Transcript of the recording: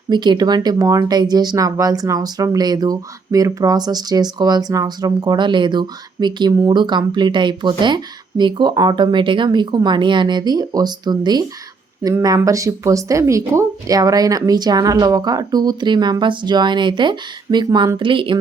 మీకు ఎటువంటి మానిటైజేషన్ అవ్వాల్సిన అవసరం లేదు. మీరు ప్రాసెస్ చేసుకోవాల్సిన అవసరం కూడా లేదు. మీకు ఈ మూడు కంప్లీట్ అయిపోతే మీకు ఆటోమేటిక్గా మీకు మనీ అనేది వస్తుంది. మెంబర్షిప్ వస్తే మీకు ఎవరైనా మీ ఛానల్లో ఒక 2-3 మెంబర్స్ జాయిన్ అయితే మీకు మంత్లీ.